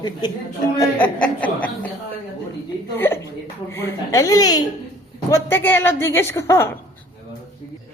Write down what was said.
Lily কোত্থেকে এলো জিজ্ঞেস কর।